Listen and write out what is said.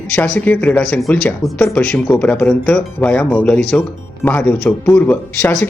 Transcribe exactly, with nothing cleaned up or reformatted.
शासकीय क्रीडा संकुलच्या उत्तर पश्चिम कोपऱ्यापर्यंत वाया मौलाली चौक, महादेव चौक. पूर्व शासकीय.